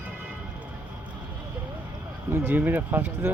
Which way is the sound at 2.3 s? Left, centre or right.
Right.